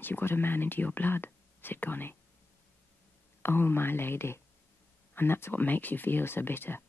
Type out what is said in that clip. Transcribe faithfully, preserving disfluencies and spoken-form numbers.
You've got a man into your blood, said Connie. Oh, my lady, and that's what makes you feel so bitter.